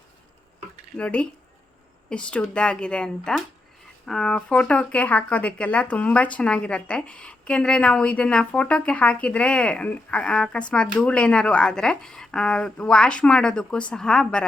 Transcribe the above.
ನೋಡಿ ಎಷ್ಟು ಉದ್ದ ಆಗಿದೆ ಅಂತ. ಫೋಟೋಕ್ಕೆ ಹಾಕೋದಕ್ಕೆಲ್ಲ ತುಂಬ ಚೆನ್ನಾಗಿರತ್ತೆ. ಏಕೆಂದರೆ ನಾವು ಇದನ್ನು ಫೋಟೋಕ್ಕೆ ಹಾಕಿದರೆ ಅಕಸ್ಮಾತ್ ಧೂಳೇನಾದ್ರು ಆದರೆ ವಾಶ್ ಮಾಡೋದಕ್ಕೂ ಸಹ ಬರಲ್ಲ.